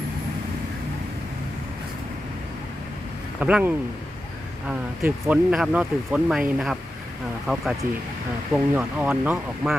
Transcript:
กำลัง ถือฝนนะครับเนาะถือฝนใหม่นะครับเขากะจิปลงหยอดอ่อนเนาะออกมา